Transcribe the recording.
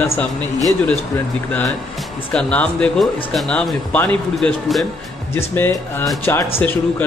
सामने ये जो रेस्टोरेंट दिख रहा है इसका नाम देखो, इसका नाम है पानीपुरी रेस्टोरेंट, जिसमें चाट से शुरू कर।